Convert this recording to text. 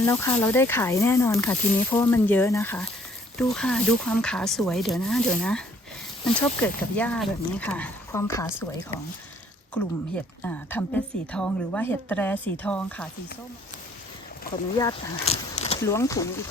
แล้วค่ะเราได้ขายแน่นอนค่ะทีนี้เพราะว่ามันเยอะนะคะ ดูค่ะดูความขาสวยเดี๋ยวนะ เดี๋ยวนะ มันชอบเกิดกับหญ้าแบบนี้ค่ะ ความขาสวยของ กลุ่มเห็ดทำเป็ดสีทอง หรือว่าเห็ดแตรสีทองขาสีส้ม ขออนุญาต ล้วงถุงอีก